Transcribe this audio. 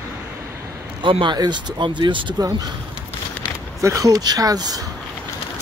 On the Instagram. They're called Chaz.